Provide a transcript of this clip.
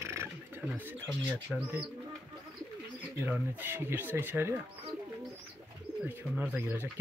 Bir tanesi tam niyetlendi. İranlı dişi girse içeriye. Belki onlar da girecek.